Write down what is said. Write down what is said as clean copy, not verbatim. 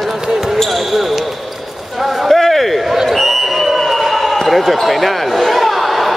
¡Eh! Pero eso es penal.